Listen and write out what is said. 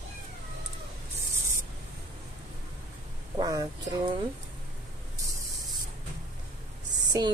4, 5.